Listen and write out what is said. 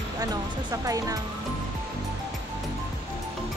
Ano, sasakay ng